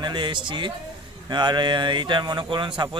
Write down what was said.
চ্যানেলে এসেছি। আর এইটার মনে করুন সাপোজ।